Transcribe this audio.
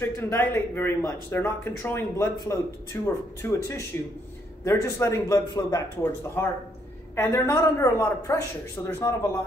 And dilate very much. They're not controlling blood flow to a tissue. They're just letting blood flow back towards the heart. And they're not under a lot of pressure, so there's not a lot.